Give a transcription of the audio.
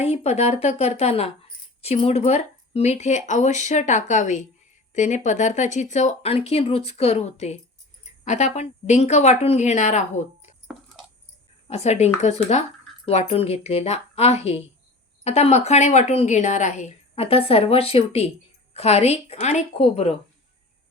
काही पदार्थ करताना चिमूटभर मीठ हे अवश्य टाकावे, त्याने पदार्थाची चव आणखीन रुचकर होते. आता आपण डिंक वाटून घेणार आहोत. असा डिंकसुद्धा वाटून घेतलेला आहे. आता मखाणे वाटून घेणार आहे. आता सर्वात शेवटी खारीक आणि खोबरं.